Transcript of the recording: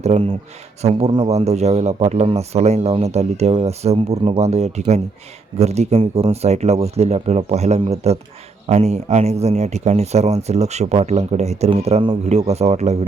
मित्रांनो, संपूर्ण बांधव ज्यावेळेला पाटलांना सलाईन लावण्यात आली त्यावेळेला संपूर्ण बांधव या ठिकाणी गर्दी कमी करून साईडला बसलेले आपल्याला पाहायला मिळतात आणि अनेकजण या ठिकाणी सर्वांचं लक्ष पाटलांकडे आहे. तर मित्रांनो, व्हिडिओ कसा वाटला? व्हिडिओ.